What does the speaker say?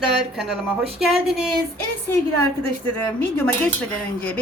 Kanalıma hoş geldiniz. Evet sevgili arkadaşlarım, videoma geçmeden önce